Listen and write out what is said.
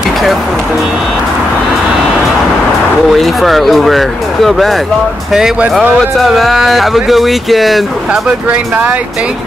Be careful, dude. We're waiting for our Uber. Go back. Hey, what's up? What's up, man? Have a good weekend. Have a great night. Thank